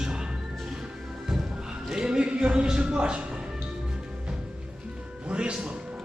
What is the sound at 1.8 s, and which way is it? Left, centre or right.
Speech, centre.